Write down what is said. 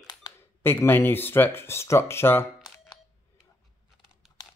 Big menu structure.